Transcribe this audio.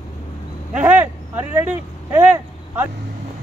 Hey, are you ready? Hey.